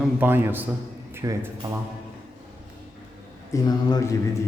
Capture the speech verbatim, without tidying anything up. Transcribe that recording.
Banyosu, küveti falan. İnanılır gibi değil.